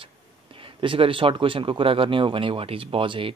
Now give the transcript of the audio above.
त्यसै गरी सर्ट क्वेसनको कुरा गर्ने हो भने what is budget?